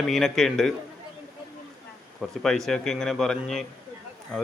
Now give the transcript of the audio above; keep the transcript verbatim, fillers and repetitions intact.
മീനൊക്കെ ഉണ്ട്. കുറച്ച് പൈസയൊക്കെ ഇങ്ങനെ പറഞ്ഞ്.